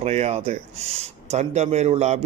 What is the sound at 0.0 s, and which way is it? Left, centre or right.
Speech, right.